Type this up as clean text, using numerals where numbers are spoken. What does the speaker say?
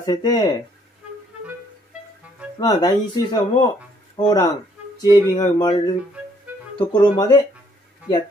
せて、まあ、第二水槽も、ホーラン、チエビが生まれるところまでやっ